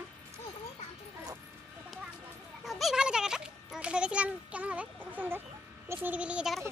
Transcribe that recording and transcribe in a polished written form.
তো বেশ ভালো জায়গাটা। তো ভেবেছিলাম কেমন হবে, খুব সুন্দর, বেশ নিরিবিলি এই জায়গাটা। খুব।